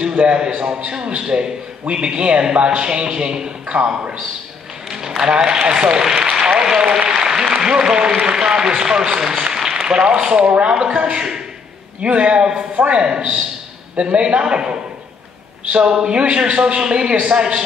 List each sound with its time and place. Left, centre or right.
0.2 s a man's voice: right
3.6 s a man's voice: right
4.9 s a sound: centre
5.3 s a man's voice: centre